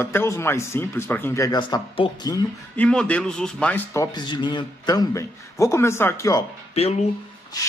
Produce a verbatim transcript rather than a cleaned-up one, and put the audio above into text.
Até os mais simples, para quem quer gastar pouquinho, e modelos os mais tops de linha também. Vou começar aqui, ó, pelo